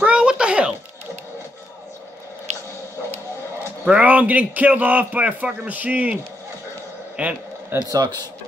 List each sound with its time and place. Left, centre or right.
0.0 s a sound: centre
3.8 s a man's voice: centre
7.2 s speech: centre
7.9 s speech: right